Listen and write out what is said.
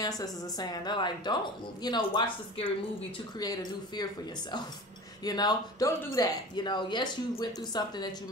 Ancestors are saying. They're like, don't, you know, watch the scary movie to create a new fear for yourself. You know, don't do that. You know, yes, you went through something that you